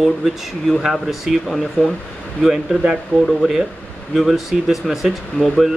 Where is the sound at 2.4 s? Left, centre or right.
Centre.